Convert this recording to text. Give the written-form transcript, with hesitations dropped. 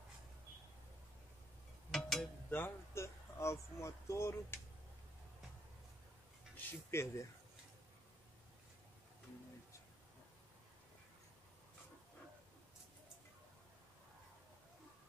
Dartă, afumatorul și peria. Aici.